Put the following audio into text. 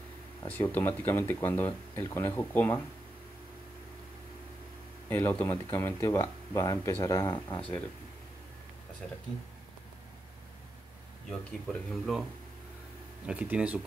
Así automáticamente cuando el conejo coma, él automáticamente va a empezar a hacer aquí. Yo aquí, por ejemplo, aquí tiene su